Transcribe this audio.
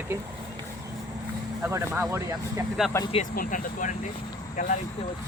అగోండి మా వాడు ఎంత చక్కగా పని చేసుకుంటాడో చూడండి. తెల్లారి వచ్చి.